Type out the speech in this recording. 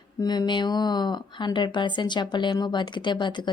మేము 100% చెప్పలేము, బతికితే బతక.